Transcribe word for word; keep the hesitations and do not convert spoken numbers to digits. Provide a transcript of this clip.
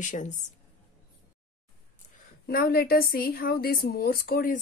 Now let us see how this Morse code is.